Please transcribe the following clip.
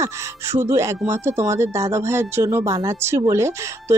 শুধু একমাত্র তোমাদের দাদা ভাইয়ের জন্য বানাচ্ছি বলে তো।